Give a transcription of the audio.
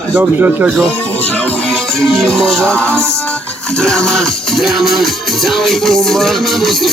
Dobrze tego filmować. Drama, drama, w całej Polsce drama, bo znów.